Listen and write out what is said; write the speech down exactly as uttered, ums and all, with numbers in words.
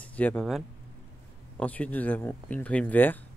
C'est déjà pas mal. Ensuite, nous avons une prime vert.